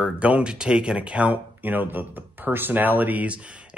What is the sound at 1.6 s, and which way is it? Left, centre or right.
A man's voice, right.